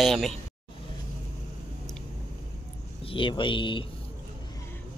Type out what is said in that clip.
हमें। ये भाई।